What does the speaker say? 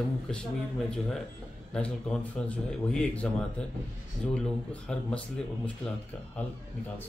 जम्मू कश्मीर में जो है नेशनल कॉन्फ्रेंस जो है वही एक जमात है जो लोगों को हर मसले और मुश्किलात का हल निकाल।